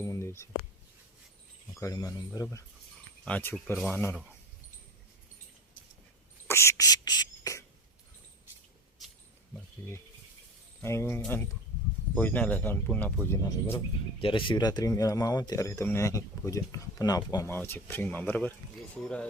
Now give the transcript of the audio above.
મંદિર છે મહાકાળીમાનું, બરાબર. આ છે ઉપર વાનરો. બાકી અહીં ભોજનાલય, અન્નપૂર્ણા ભોજનાલય, બરાબર. જ્યારે શિવરાત્રિ મેળામાં આવો ત્યારે તમને અહીં ભોજન પણ આપવામાં આવે છે ફ્રીમાં, બરાબર. જે શિવરાત્રિ.